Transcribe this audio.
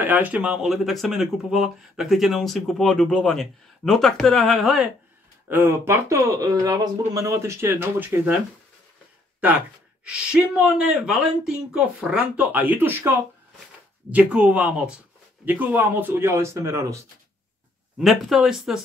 Já ještě mám olivy, tak jsem je nekupovala, tak teď je nemusím kupovat dublovaně. No tak teda, hele, parto, já vás budu jmenovat ještě jednou, počkejte. Tak, Šimone, Valentínko, Franto a Jituško, děkuju vám moc. Děkuju vám moc, udělali jste mi radost. Neptali jste